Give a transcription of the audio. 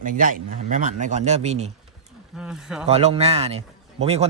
ໄດ້ນະ ໄປໝັ້ນໄว้ก่อนเด้อปีนี้ ก่อนลงนานี่ บ่มีคน